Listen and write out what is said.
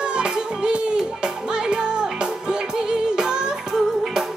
To me, my love will be your fool.